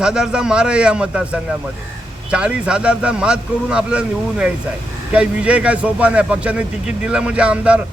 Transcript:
हजारचा मार आहे या मतदारसंघामध्ये. 40,000चा मात करून आपल्याला निवडून यायचा आहे. काही विजय काय सोपा नाही. पक्षाने तिकीट दिलं म्हणजे आमदार.